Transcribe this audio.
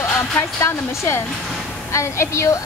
Press down the machine, and if you